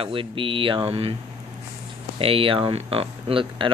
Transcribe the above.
Would be oh, look, I